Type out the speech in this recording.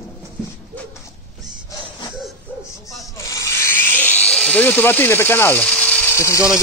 Pe YouTube, la tine, pe canal. This is gonna